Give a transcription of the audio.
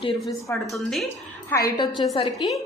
Rupees పడుతుంది. Height వచ్చేసరికి.